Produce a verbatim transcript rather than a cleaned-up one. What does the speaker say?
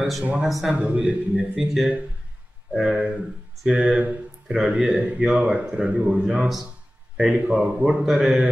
شما هستم. داروی اپینفرین که توی trolley احیا و trolley اورژانس خیلی کاربرد داره.